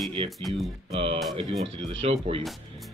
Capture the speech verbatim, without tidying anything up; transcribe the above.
If you uh, if he wants to do the show for you.